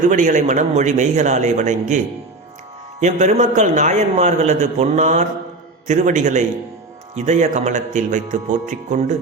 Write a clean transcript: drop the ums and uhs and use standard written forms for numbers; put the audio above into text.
திருவடிகளை மனம் மொழி மெய்களாலே வணங்கி, எம் பெருமக்கள் நாயன்மார்களது பொன்னார் திருவடிகளை இதய கமலத்தில் வைத்து போற்றிக் கொண்டு.